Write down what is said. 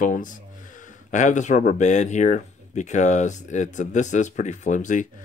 bones. I have this rubber band here because this is pretty flimsy.